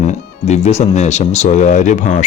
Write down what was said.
ദിവ്യസന്ദേശം സ്വകാര്യ ഭാഷ.